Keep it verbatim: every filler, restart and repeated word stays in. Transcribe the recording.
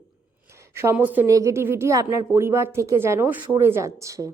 সমস্ত নেগেটিভিটি আপনার পরিবার থেকে যেন সরে যাচ্ছে।